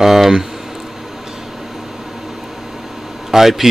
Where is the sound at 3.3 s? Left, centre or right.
Centre.